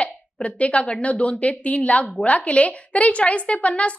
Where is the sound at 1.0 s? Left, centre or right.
Left.